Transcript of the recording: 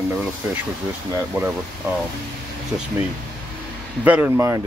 The little fish was this and that, whatever. It's just me, veteran minded.